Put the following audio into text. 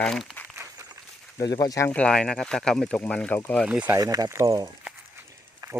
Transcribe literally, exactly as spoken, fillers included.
าง โดยเฉพาะช้างพลายนะครับ ถ้าเขาไม่ตกมันเขาก็นิสัยนะครับก็ โอ